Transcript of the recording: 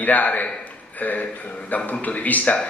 Mirare da un punto di vista.